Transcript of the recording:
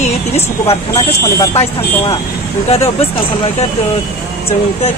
Tini Sukubar khana khe Sonibar pai thang tonga. Hingke do bwskang sonibar khe chwng tei.